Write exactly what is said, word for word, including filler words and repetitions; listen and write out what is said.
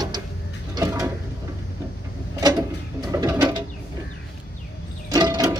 (no speech)